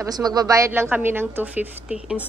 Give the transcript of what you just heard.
Tapos magbabayad lang kami ng 250.